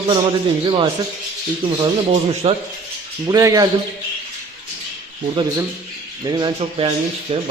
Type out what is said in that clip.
Ama dediğim gibi maalesef ilk yumurtalarını bozmuşlar. Buraya geldim. Burada benim en çok beğendiğim çiftlerim.